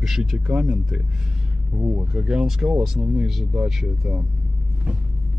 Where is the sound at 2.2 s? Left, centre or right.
Centre.